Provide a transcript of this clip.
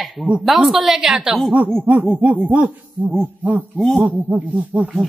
मैं उसको लेके आता हूँ।